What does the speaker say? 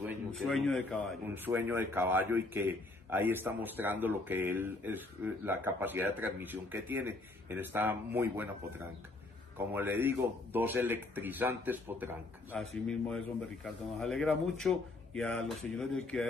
Un sueño de caballo. Un sueño de caballo y que ahí está mostrando lo que él es, la capacidad de transmisión que tiene en esta muy buena potranca. Como le digo, dos electrizantes potrancas. Así mismo es, hombre Ricardo, nos alegra mucho y a los señores del Criadero.